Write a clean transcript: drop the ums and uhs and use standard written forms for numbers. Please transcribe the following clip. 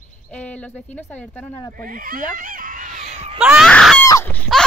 Los vecinos alertaron a la policía.